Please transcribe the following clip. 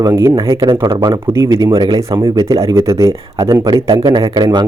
வங்கியின் நகைக்கடன் தொடர்பான புதிய விதிமுறைகளை சமீபத்தில் அறிவித்தது. அதன்படி தங்க நகைக்கடன் வாங்க.